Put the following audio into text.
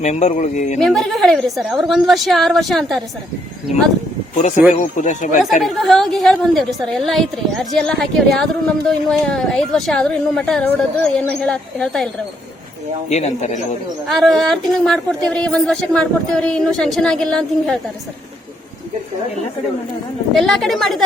ಮೆಂಬರ್ಗಳಿಗೆ ಏನು? ಮೆಂಬರ್ಗೆ ಹೇಳಿವ್ರಿ ಸರ್. ಅವ್ರು ಒಂದ್ ವರ್ಷ 6 ವರ್ಷ ಅಂತಾರೆ ಸರ್. ನಿಮ್ಮ ಪುರಸಭೆಗೂ ಪುರಸಭೆ ಪುರಸಭೆಗೂ ಹೋಗಿ ಹೇಳಿ ಬಂದೇವ್ರಿ ಸರ್. ಎಲ್ಲ ಐತ್ರಿ, ಅರ್ಜಿ ಎಲ್ಲ ಹಾಕಿವ್ರಿ. ಆದ್ರೂ ನಮ್ದು ಇನ್ನು 5 ವರ್ಷ ಆದ್ರೂ ಇನ್ನೂ ಮಠ ರೋಡದ್ದು ಏನು ಹೇಳ್ತಾ ಇಲ್ರಿ ಅವ್ರು. ಏನಂತಾರೆ ಅಲ್ಲಿ ಹೋದ್ರೆ? 6 ತಿಂಗಳಿಗೆ ಮಾಡ್ಕೊಡ್ತೇವ್ರಿ, ಒಂದ್ ವರ್ಷಕ್ಕೆ ಮಾಡ್ಕೊಡ್ತೇವ್ರಿ, ಇನ್ನೂ ಶಾಂಕ್ಷನ್ ಆಗಿಲ್ಲ ಅಂತ ಹಿಂಗ್ ಹೇಳ್ತಾರೆ ಸರ್. ಎಲ್ಲಾ ಕಡೆ ಮಾಡಿದಾರೆ.